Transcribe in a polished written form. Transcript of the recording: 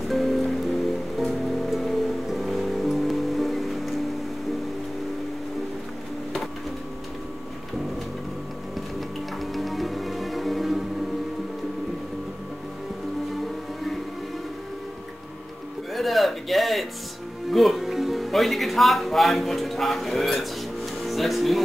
Bitte, wie geht's? Gut. Heutiger Tag war ein guter Tag. Gut. 6 Minuten.